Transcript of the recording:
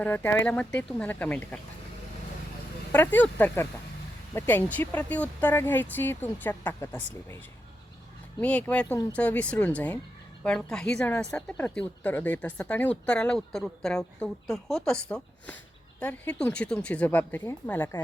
तर त्यावेळेला मग ते तुम्हाला कमेंट करतात, प्रतिउत्तर करतात. मग त्यांची प्रतिउत्तरं घ्यायची तुमच्यात ताकद असली पाहिजे. मी एक वेळ तुमचं विसरून जाईन, पण काही जणं असतात ते प्रतिउत्तर देत असतात आणि उत्तराला उत्तर, उत्तरा उत्तर, उत्तर होत असतं. तर हे तुमची तुमची जबाबदारी आहे. मला काय.